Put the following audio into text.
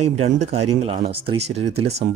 രണ്ട് കാര്യങ്ങളാണ് സ്ത്രീ ശരീരത്തിൽ.